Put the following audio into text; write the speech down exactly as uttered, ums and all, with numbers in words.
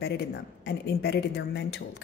Embedded in them and embedded in their mental.